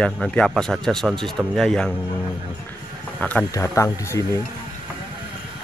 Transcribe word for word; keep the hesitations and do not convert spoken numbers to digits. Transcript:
Ya, nanti apa saja sound systemnya yang akan datang di sini.